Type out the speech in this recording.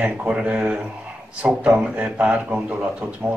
Ilyenkor szoktam pár gondolatot mondani.